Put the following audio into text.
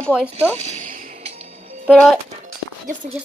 Esto. Pero ya está, ya.